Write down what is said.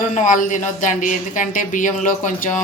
ఉన్న వాళ్ళు తినొద్దండి, ఎందుకంటే బియ్యంలో కొంచెం.